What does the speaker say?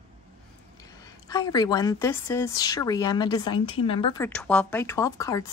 Hi everyone, this is Cherie. I'm a design team member for 12 by 12 Card.